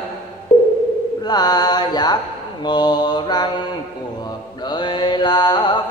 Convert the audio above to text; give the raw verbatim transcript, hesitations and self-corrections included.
Là giác ngộ rằng cuộc đời là.